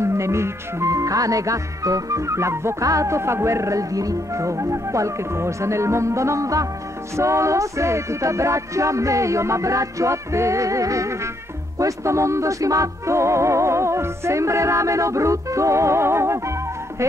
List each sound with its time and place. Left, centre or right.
0.0 s speech: right